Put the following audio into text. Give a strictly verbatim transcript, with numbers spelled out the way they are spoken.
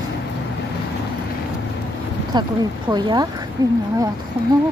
Тагӯи поях бениҳоят хунук.